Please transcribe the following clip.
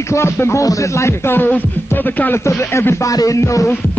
Club and bullshit like those. Those are kind of stuff that everybody knows.